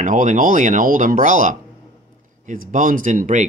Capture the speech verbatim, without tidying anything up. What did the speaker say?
Holding only an old umbrella. His bones didn't break.